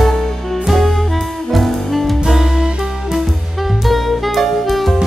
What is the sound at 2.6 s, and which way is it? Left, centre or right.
Music, right.